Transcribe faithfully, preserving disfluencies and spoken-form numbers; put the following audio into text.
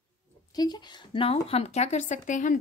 ठीक है। नाउ हम क्या कर सकते हैं, हम।